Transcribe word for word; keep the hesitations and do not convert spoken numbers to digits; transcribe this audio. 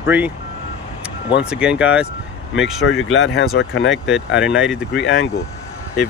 Three. Once again, guys, make sure your glad hands are connected at a ninety degree angle. If